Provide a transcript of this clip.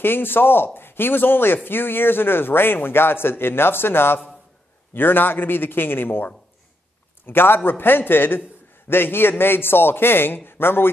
King Saul. He was only a few years into his reign when God said, enough's enough. You're not going to be the king anymore. God repented that he had made Saul king. Remember we